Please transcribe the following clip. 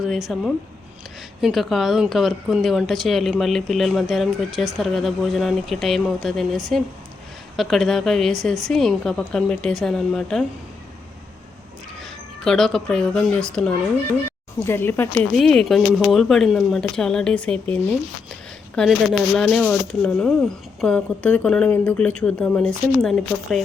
వేసాము. ఇంకా కాదు, ఇంకా వర్క్ ఉంది, వంట చేయాలి, మళ్ళీ పిల్లలు మధ్యాహ్నంకి వచ్చేస్తారు కదా, భోజనానికి టైం అవుతుంది అనేసి అక్కడి దాకా వేసేసి ఇంకా పక్కన పెట్టేశాను అనమాట. ఇక్కడ ఒక ప్రయోగం చేస్తున్నాను. జల్లి పట్టేది కొంచెం హోల్ పడింది అనమాట, చాలా డేస్ అయిపోయింది. కానీ దాన్ని అలానే వాడుతున్నాను. కొత్తది కొనడం ఎందుకులే చూద్దామనేసి దాన్ని.